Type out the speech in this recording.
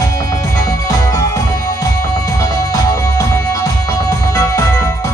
(no speech)